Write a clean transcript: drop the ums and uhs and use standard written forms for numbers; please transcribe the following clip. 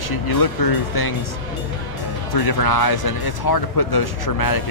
You look through things through different eyes, and it's hard to put those traumatic